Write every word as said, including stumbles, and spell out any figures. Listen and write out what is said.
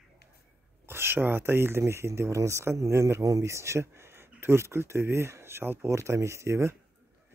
Құсшы ата елді мекенінде орналасқан нөмір он бесінші Төрткүл төбе жалпы орта мектебі.